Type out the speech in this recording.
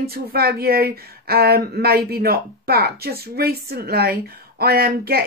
Value? Maybe not, but just recently I am getting